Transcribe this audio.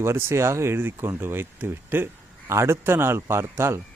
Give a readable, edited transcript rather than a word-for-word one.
வரிசையாக எழுதி கொண்டு வைத்துவிட்டு அடுத்த நாள் பார்த்தால்.